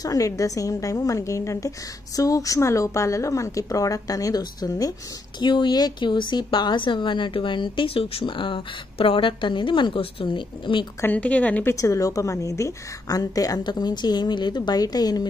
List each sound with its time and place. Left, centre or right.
0.0 s a woman's voice: left
5.4 s a woman's voice: left
11.1 s a woman's voice: centre
11.7 s a woman's voice: left